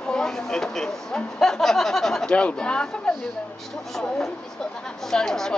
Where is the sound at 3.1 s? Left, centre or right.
Centre.